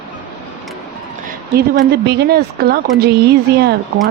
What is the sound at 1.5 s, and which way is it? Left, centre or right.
A woman's voice, right.